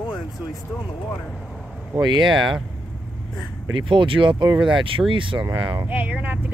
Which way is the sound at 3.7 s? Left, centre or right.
Right.